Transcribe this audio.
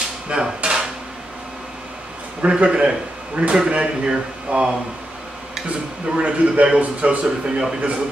Now, we're going to cook an egg. We're going to cook an egg in here. Because then we're going to do the bagels and toast everything up, because